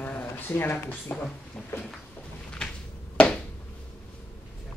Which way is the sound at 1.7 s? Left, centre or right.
Left.